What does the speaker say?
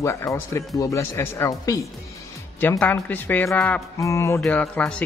L-12 SLV. Jam tangan Chryspera model klasik.